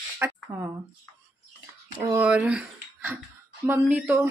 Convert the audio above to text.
हाँ, और मम्मी तो।